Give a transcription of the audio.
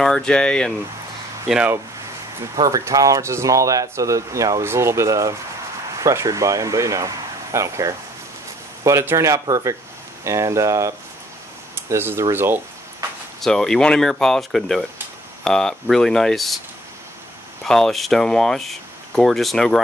RJ and, you know, perfect tolerances and all that, so that, you know, I was a little bit pressured by him, but, you know, I don't care. But it turned out perfect, and this is the result. So he wanted mirror polish, couldn't do it. Really nice polished stonewash, gorgeous, no grind.